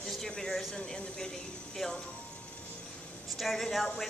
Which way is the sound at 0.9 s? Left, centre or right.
Centre.